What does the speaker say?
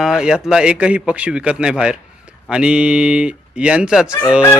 यातला एकही पक्षी विकत नाही बाहेर आणि यांचाच.